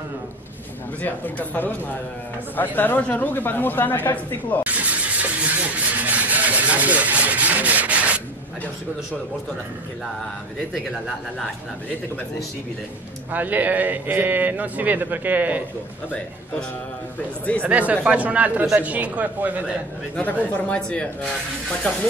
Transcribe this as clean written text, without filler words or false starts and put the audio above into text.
Друзья, только осторожно. Осторожно руки, потому что она как стекло. Abbiamo un secondo solo, mostro che la vedete che la lastra, vedete com'è flessibile? Non si vede perché Poco, vabbè, adesso faccio un altro da 5 e poi vedremo. На таком формате пока плохо.